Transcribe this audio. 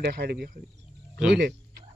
দেখাই দিবি খালি। ধৰিলে।